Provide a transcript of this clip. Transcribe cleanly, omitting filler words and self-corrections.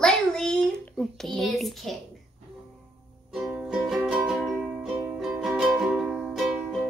Ukulele. He is king.